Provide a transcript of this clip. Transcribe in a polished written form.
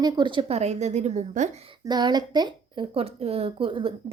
കുറിച്ച് പറയുന്നതിന് മുമ്പ് നാളത്തെ.